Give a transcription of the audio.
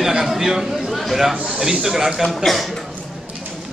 La canción, pero he visto que la han cantado.